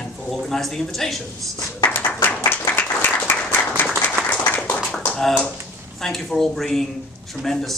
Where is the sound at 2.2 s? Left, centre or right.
Left.